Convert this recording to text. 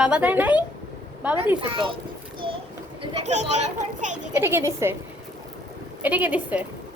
বাবা দেয় নাই? বাবা দিছে তো। এটা কে দিছে? এটা কে দিছে?